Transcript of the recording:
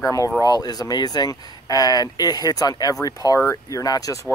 Overall is amazing, and it hits on every part. You're not just